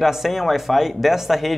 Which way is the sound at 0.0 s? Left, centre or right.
Centre.